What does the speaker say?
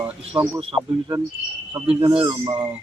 Islampur sub ডিভিশনের।